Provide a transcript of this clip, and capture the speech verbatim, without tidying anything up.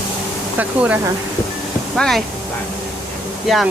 สักครู่นะคะ ว่าไง ยัง